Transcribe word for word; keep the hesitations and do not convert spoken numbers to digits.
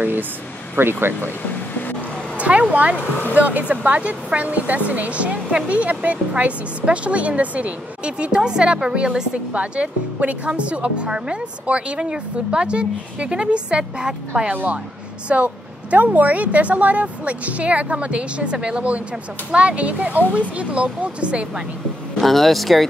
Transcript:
Pretty quickly. Taiwan, though it's a budget-friendly destination, can be a bit pricey, especially in the city. If you don't set up a realistic budget when it comes to apartments or even your food budget, you're gonna be set back by a lot. So don't worry, there's a lot of like share accommodations available in terms of flat, and you can always eat local to save money. Another scary